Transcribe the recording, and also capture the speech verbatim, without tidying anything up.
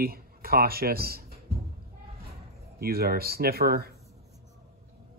Cautious. Use our sniffer.